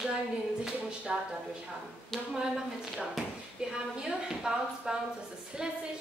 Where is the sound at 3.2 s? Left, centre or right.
Centre.